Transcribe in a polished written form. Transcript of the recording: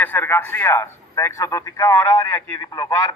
Εργασίας, τα εξοντωτικά ωράρια και οι διπλοβάρδιες.